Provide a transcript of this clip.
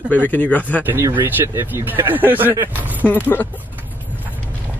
Baby, can you grab that? Can you reach it if you can?